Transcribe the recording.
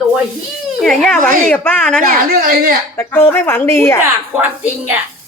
ตัวเหี้ย เนี่ยย่าหวังดีกับป้านะเนี่ย ด่าเรื่องอะไรเนี่ย แต่โกไม่หวังดีอ่ะ ด่าความจริงอ่ะ